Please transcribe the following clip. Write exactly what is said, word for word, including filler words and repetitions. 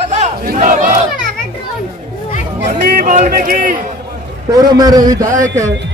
पूर्व मेरे विधायक।